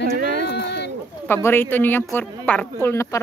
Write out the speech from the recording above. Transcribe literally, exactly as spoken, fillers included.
Paborito niyo yung purple na.